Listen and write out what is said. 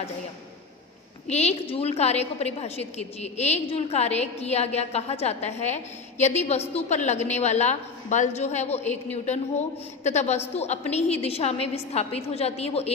जाएगा। एक जूल कार्य को परिभाषित कीजिए। एक जूल कार्य किया गया कहा जाता है यदि वस्तु पर लगने वाला बल जो है वो 1 न्यूटन हो तथा वस्तु अपनी ही दिशा में विस्थापित हो जाती है, वो।